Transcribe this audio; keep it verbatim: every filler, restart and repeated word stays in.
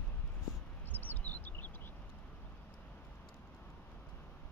(no speech)